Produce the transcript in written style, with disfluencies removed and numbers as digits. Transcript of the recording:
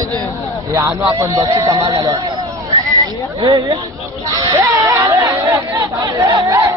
हे आणू आपण बक्षीस सांभाळायला.